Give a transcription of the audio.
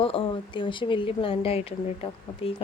അത്യാവശ്യം വലിയ പ്ലാന്റ് ആയിട്ടുണ്ട് കേട്ടോ. അപ്പോൾ ഈ